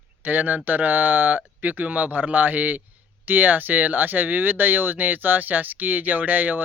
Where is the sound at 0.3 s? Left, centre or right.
Right.